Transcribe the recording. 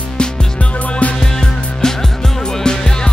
There's no way in and there's no way out.